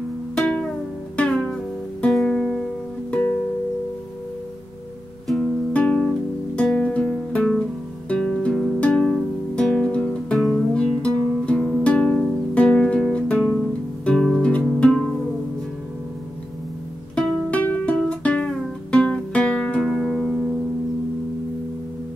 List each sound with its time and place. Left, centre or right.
0.4 s music: centre
3.1 s music: centre
5.7 s music: centre
17.1 s music: centre